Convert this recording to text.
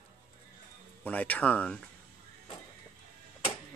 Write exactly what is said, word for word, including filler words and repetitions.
When I turn,